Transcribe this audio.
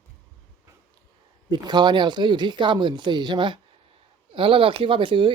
บิตคอยเนี่ยเราซื้ออยู่ที่94,000ใช่ไหม แล้วเราคิดว่าไปซื้อ